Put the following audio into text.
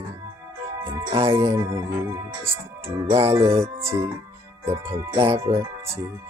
And I am you. It's the duality, the polarity.